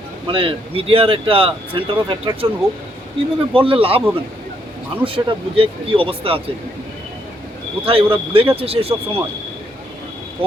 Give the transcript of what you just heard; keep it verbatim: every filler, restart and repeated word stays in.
মানে মিডিয়ার একটা centre of attraction হোক, এইভাবে বললে লাভ হবে না। মানুষ সেটা বুঝে কি অবস্থা আছে, কোথায় ওরা ভুলে গেছে সেই সব সময়।